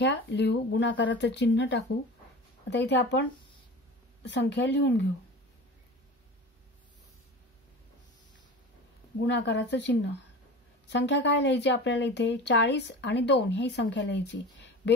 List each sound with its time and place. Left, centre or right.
0.0 s speech: left
9.2 s speech: left